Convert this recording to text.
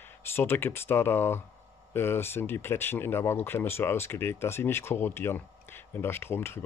Sorte gibt es da, da sind die Plättchen in der Wago-Klemme so ausgelegt, dass sie nicht korrodieren, wenn da Strom drüber